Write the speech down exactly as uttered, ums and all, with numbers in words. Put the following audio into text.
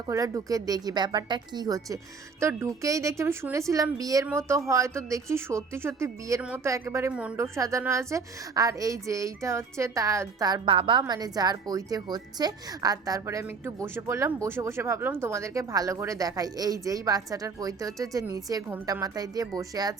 খুলে ঢুকে দেখি ব্যাপারটা কি হচ্ছে। তো ঢুকেই দেখছি, আমি শুনেছিলাম বিয়ের মতো হয়, তো দেখছি সত্যি সত্যি বিয়ের মতো একেবারে মণ্ডপ সাজানো আছে। আর এই যে এইটা হচ্ছে তার তার বাবা, মানে যার পৈতে হচ্ছে। আর তারপরে আমি একটু বসে পড়লাম, বসে বসে ভাবলাম তোমাদেরকে ভালো করে দেখাই। এই যে এই বাচ্চাটার পৈতে হচ্ছে, যে নিচে ঘোমটা মাথায় দিয়ে বসে আছে।